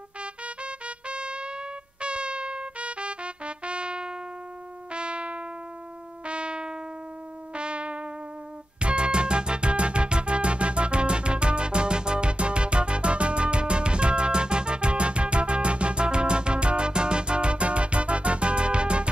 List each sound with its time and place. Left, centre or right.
0.2 s music: right